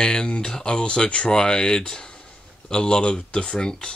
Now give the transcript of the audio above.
And I've also tried a lot of different